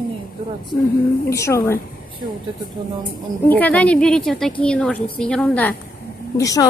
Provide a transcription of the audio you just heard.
Нет, дурацкие. Угу, дешевые. Все, вот этот он Никогда не берите вот такие ножницы, ерунда. Дешевые.